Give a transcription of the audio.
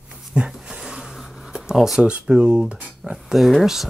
Also spilled right there, so.